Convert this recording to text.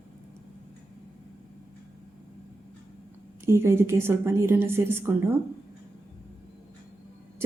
ಈಗ ಇದಕ್ಕೆ ಸ್ವಲ್ಪ ನೀರನ್ನು ಸೇರಿಸ್ಕೊಂಡು.